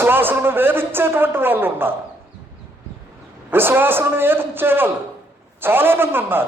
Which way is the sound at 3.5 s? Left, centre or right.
Right.